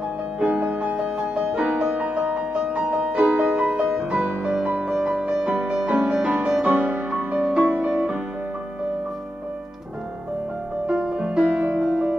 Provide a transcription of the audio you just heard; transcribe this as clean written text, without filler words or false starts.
(no speech)